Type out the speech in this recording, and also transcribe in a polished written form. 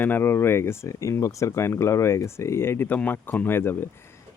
আরও রয়ে গেছে, ইনবক্সের কয়েনগুলো রয়ে গেছে। এই আইডি তো মাখন হয়ে যাবে।